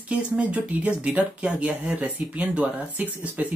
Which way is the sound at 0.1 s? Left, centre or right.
Centre.